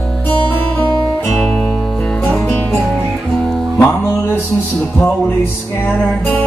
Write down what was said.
Mama listens to the police scanner.